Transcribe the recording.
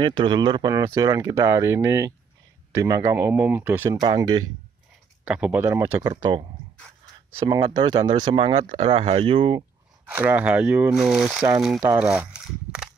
Ini dulur-dulur penelusuran kita hari ini di makam umum Dusun Panggih, Kabupaten Mojokerto. Semangat terus dan terus semangat, Rahayu, Rahayu Nusantara.